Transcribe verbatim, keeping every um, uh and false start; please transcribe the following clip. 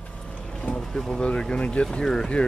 All the people that are gonna get here are here.